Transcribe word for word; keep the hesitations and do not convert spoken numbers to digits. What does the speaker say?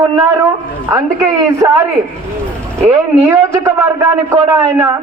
ఉన్నారు. అందుకే ఈసారి ఏ నియోజకవర్గానికి కూడా ఆయన.